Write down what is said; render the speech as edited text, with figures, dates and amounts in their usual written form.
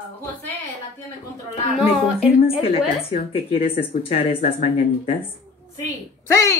José la tiene controlada. No, ¿Me confirmas que la canción que quieres escuchar es Las Mañanitas? Sí. Sí.